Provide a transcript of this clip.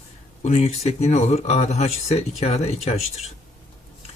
Bunun yüksekliği ne olur? A'da h ise 2A'da 2H'tır.